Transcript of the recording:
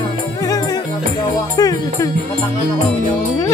Lagu Jawa. Tangan aku lagu Jawa.